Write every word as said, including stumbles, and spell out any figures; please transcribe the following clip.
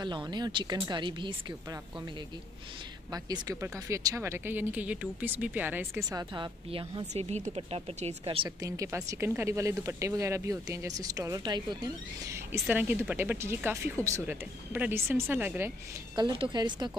Lawn है और चिकनकारी भी इसके ऊपर आपको मिलेगी। बाकी इसके ऊपर काफ़ी अच्छा वर्क है, यानी कि ये टू पीस भी प्यारा है। इसके साथ आप यहाँ से भी दुपट्टा परचेज़ कर सकते हैं। इनके पास चिकनकारी वाले दुपट्टे वगैरह भी होते हैं, जैसे स्टॉलर टाइप होते हैं ना, इस तरह के दुपट्टे। बट ये काफ़ी खूबसूरत है, बड़ा डिसेंट सा लग रहा है। कलर तो खैर इसका।